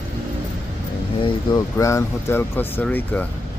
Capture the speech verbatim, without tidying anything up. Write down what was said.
And here you go, Grand Hotel Costa Rica.